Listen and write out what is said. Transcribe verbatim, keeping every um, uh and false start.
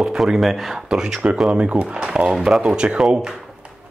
Podporíme trošičku ekonomiku bratov Čechov.